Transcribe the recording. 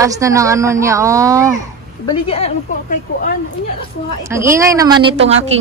Taas na ng ano niya, oh. Baligyan ano ko kay kuan. Unya ra kuha. Ang ingay naman nitong aking